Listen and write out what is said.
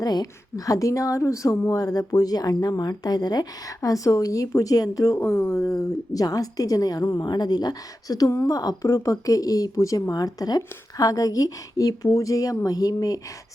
ಅಂದರೆ 16 ಸೋಮವಾರದ ಪೂಜೆ ಅಣ್ಣ ಮಾಡ್ತಾ ಇದ್ದಾರೆ. ಸೊ ಈ ಪೂಜೆ ಅಂತೂ ಜಾಸ್ತಿ ಜನ ಯಾರೂ ಮಾಡೋದಿಲ್ಲ. ಸೊ ತುಂಬ ಅಪರೂಪಕ್ಕೆ ಈ ಪೂಜೆ ಮಾಡ್ತಾರೆ. ಹಾಗಾಗಿ ಈ ಪೂಜೆಯ ಮಹಿಮೆ.